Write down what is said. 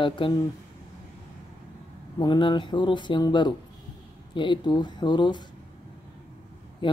Akan mengenal huruf yang baru, yaitu huruf yang